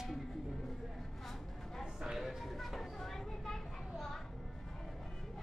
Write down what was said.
Silence.